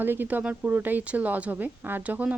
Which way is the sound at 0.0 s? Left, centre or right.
Right.